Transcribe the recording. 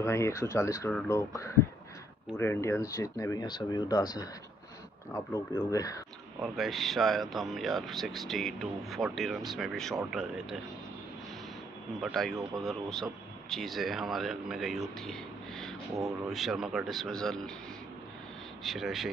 भाई 140 करोड़ लोग, पूरे इंडियंस जितने भी हैं सभी उदास हैं, आप लोग भी होंगे। और गाइस शायद हम यार 60 to 40 runs में भी शॉर्ट रह गए थे, but I hope अगर वो सब चीज़ें हमारे हक में गई होती, वो रोहित शर्मा का डिसमिसल, श्रेयस।